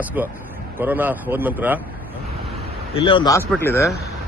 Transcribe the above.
Mask corona ಹೋದ ನಂತರ. ಇಲ್ಲೇ ಒಂದು ಹಾಸ್ಪಿಟ್ಲ್ ಇದೆ.